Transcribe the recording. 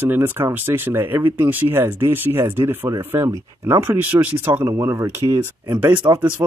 In this conversation that everything she has did, she has did it for their family. And I'm pretty sure she's talking to one of her kids. And based off this photo,